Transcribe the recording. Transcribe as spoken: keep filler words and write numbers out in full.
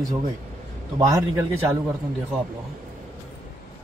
हो गई तो बाहर निकल के चालू करता हूँ, देखो आप लोग।